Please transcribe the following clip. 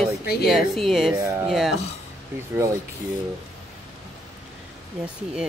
Right here. Yes, he is. Yeah. Yeah. He's really cute. Yes, he is.